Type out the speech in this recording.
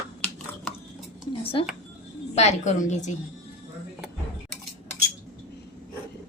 असं बारीक करून घ्यायचं हे.